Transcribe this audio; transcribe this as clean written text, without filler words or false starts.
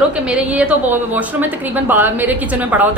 कि मेरे ये तो वॉशरूम में तकरीबन मेरे किचन में पड़ा होता।